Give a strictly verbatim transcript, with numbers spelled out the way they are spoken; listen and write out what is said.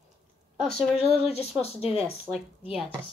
Oh, so we're literally just supposed to do this. Like, yeah, just.